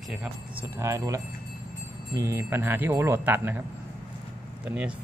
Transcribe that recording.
เคครับ สุดท้ายรู้แล้ว มีปัญหาที่ overload ตัดนะครับ ตอนนี้